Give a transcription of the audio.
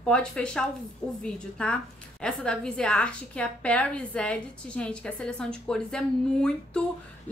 Pode fechar o vídeo, tá? Essa da Viseart, que é a Paris Edit, gente, que a seleção de cores é muito